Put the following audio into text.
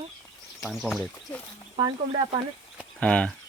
पान कोंबडे. पान कोंबड्या पान. हां.